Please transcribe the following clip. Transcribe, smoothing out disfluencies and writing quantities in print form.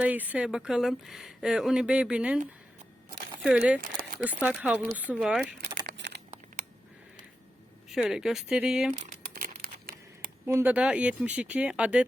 İse bakalım Unibaby'nin şöyle ıslak havlusu var. Şöyle göstereyim. Bunda da 72 adet.